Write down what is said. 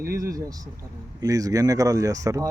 Lease చేస్తుంటాను. లీజుకి ఎన్ని ఎకరాలు చేస్తారు?